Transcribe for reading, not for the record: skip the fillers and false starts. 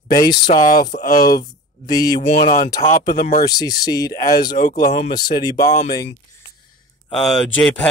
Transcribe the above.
Based off of the one on top of the mercy seat as Oklahoma City bombing.